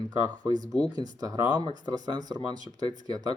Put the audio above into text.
Facebook, Instagram, Екстрасенс Роман Шептицький, а також